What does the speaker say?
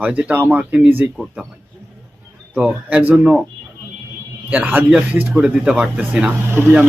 হয়, যেটা আমাকে নিজেই করতে হয়। তো এর জন্য এর হাদিয়া ফিস্ট করে দিতে পারতেছি না, খুবই আমি।